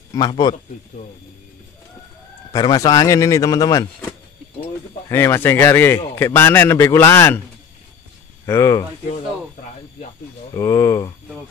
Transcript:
Mahfud. Baru masuk angin ini, teman-teman. Ini Mas Jenggar iki, kayak panen nembe kulaan. Oh. Oh.